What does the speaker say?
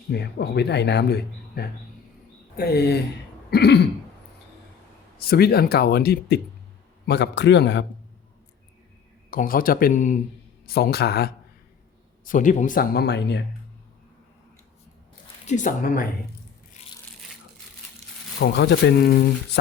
เนี่ยออกเป็นไอน้ำเลยนะ ไอ สวิตช์อันเก่าอันที่ติด มากับเครื่องอะครับ ของเขาจะเป็นสองขา ส่วนที่ผมสั่งมาใหม่เนี่ย ที่สั่งมาใหม่ ของเขาจะเป็น